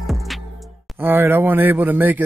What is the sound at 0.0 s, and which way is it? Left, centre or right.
Music, centre.